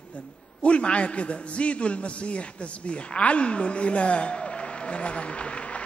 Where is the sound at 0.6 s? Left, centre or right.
Left.